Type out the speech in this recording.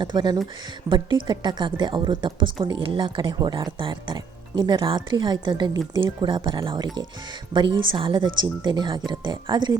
ಅಥವಾ ನಾನು ಬಡ್ಡಿ ಕಟ್ಟೋಕ್ಕಾಗದೆ ಅವರು ತಪ್ಪಿಸ್ಕೊಂಡು ಎಲ್ಲ ಕಡೆ ಓಡಾಡ್ತಾ ಇರ್ತಾರೆ. ಇನ್ನು ರಾತ್ರಿ ಆಯ್ತಂದರೆ ನಿದ್ದೆ ಕೂಡ ಬರಲ್ಲ ಅವರಿಗೆ, ಬರೀ ಸಾಲದ ಚಿಂತೆನೇ ಆಗಿರುತ್ತೆ. ಆದ್ದರಿಂದ.